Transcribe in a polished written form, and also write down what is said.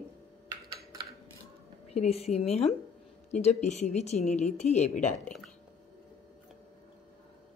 फिर इसी में हम ये जो पीसी हुई चीनी ली थी ये भी डाल देंगे।